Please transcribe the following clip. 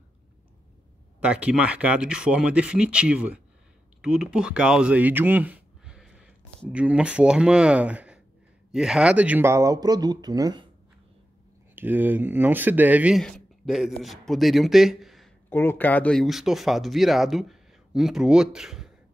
Tá aqui marcado de forma definitiva. Tudo por causa aí de uma forma errada de embalar o produto, né? Que não se deve, poderiam ter colocado aí o estofado virado um para o outro.